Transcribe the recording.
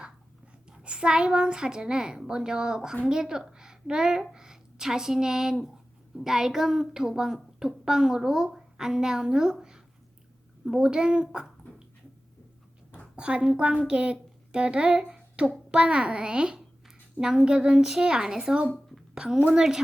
사이먼 사제는 먼저 관객들을 자신의 낡은 독방으로 안내한 후 모든 관광객들을 독방 안에 남겨둔 채 안에서 방문을